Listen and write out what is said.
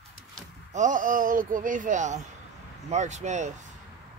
Uh-oh, look what we found. Mark Smith.